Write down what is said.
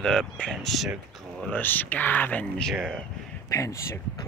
The Pensacola Scavenger. Pensacola.